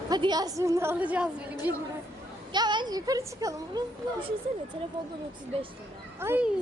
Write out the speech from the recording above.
Hadi gel şimdi alacağız bir lira. Gel bence yukarı çıkalım. Burası. Düşünsene telefondan 35 lira. Ay.